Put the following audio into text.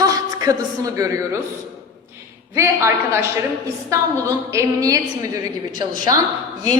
Taht kadısını görüyoruz. Ve arkadaşlarım, İstanbul'un emniyet müdürü gibi çalışan yeni